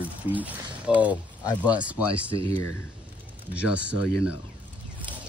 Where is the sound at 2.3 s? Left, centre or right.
Right.